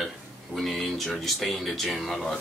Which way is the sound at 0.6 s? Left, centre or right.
Centre.